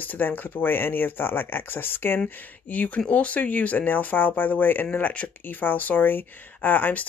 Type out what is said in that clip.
To then clip away any of that like excess skin. You can also use a nail file, by the way, an electric e-file, sorry. I'm